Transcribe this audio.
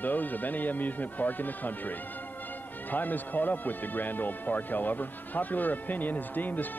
Those of any amusement park in the country. Time has caught up with the grand old park, however. Popular opinion has deemed this